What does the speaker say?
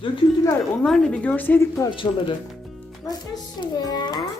Döküldüler. Onlar ne, bir görseydik parçaları. Bakın şuraya.